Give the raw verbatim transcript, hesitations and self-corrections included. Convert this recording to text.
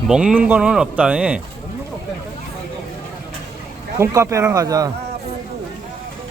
먹는 거는 없다. 예. 콩카페랑 가자.